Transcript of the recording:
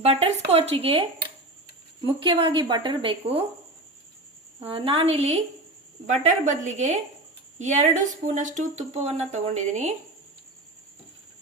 Butter ಸ್ಕಾಚಿಗೆ ಮುಖ್ಯವಾಗಿ butter ಬೇಕು. ನಾನಿಲ್ಲಿ ಬಟರ್ ಬದಲಿಗೆ 2 ಸ್ಪೂನಷ್ಟು ತುಪ್ಪವನ್ನು ತಗೊಂಡಿದ್ದೀನಿ.